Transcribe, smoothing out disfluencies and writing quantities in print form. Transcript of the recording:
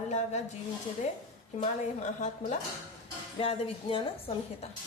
లాగా జీవించేదే హిమాలయ మహాత్ముల వేద విజ్ఞాన సంహిత.